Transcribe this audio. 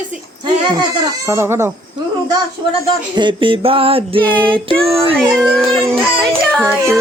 হ্যাঁ, দাঁড়াও। কাটাও, কাটাও। দাও, সুবর্ণা, দাও। Happy birthday to you.